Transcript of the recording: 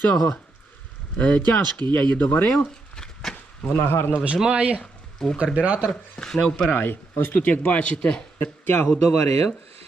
Цього тяжки я її доварив. Вона гарно вижимає, у карбюратор не впирає. Ось тут, як бачите, тягу доварив.